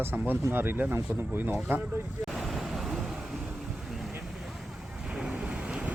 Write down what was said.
സംഭവം എന്നൊന്നും അറിയില്ല, നമുക്കൊന്ന് പോയി നോക്കാം.